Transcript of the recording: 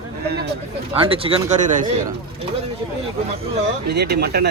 Aunty chicken curry rice. ఇదేంటి mutton?